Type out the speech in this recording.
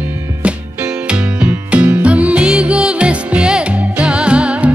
Amigo, despierta.